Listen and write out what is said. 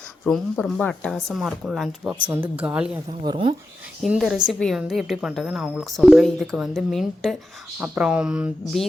ரொம்ப ரொம்ப அட்டகாசமாக இருக்கும். லஞ்ச் பாக்ஸ் வந்து காலியாக தான் வரும். இந்த ரெசிபி வந்து எப்படி பண்ணுறது நான் உங்களுக்கு சொல்கிறேன். இதுக்கு வந்து மின்ட்டு, அப்புறம் பி.